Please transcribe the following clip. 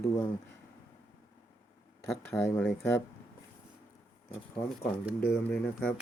ดวง ทักทายมาเลยครับ พร้อมกล่องเดิมๆเลยนะครับ